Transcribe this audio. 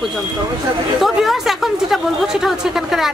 পর্যন্ত। তো ভিউয়ার্স, এখন যেটা বলবো সেটা হচ্ছে এখানকার।